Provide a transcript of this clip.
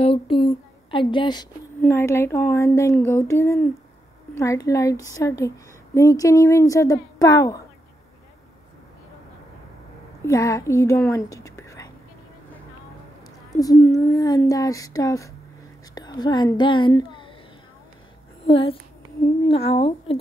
Go to adjust nightlight on, then go to the nightlight setting. Then you can even set the power. Yeah, you don't want it to be red. And that stuff, and then let's now.